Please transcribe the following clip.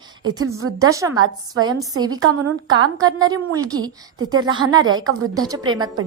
येथील वृद्धाश्रमात स्वयंसेविका म्हणून काम करणारी मुलगी तिथे राहणाऱ्या एका वृद्धाच्या प्रेमात पडली.